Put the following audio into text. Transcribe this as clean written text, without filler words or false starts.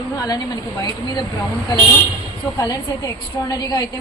అలానే మనకి వైట్ మీద brown colour. So colours అయితే ఎక్స్ట్రాడనరీగా అయితే.